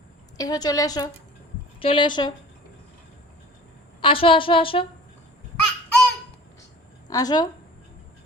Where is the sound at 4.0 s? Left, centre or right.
Left.